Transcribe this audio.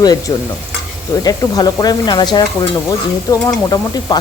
এর জন্য। তো এটা একটু ভালো করে আমি নাড়াচাড়া করে নেবো, যেহেতু আমার মোটামুটি।